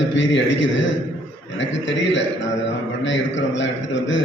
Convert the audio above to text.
பீறி அடிக்குது. எனக்கு தெரியல. நான் பண்ண இருக்கிறவங்களாம் எடுத்துகிட்டு வந்து.